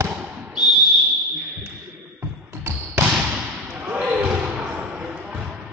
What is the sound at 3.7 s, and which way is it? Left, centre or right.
Basketball bounce, right.